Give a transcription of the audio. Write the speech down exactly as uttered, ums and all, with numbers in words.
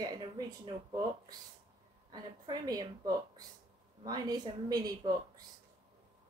Get an original box and a premium box. Mine is a mini box.